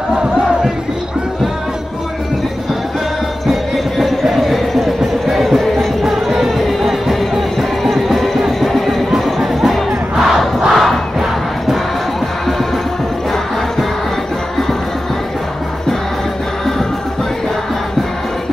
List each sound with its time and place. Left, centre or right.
3.7 s a sound: centre
8.5 s music: centre
9.4 s crowd: centre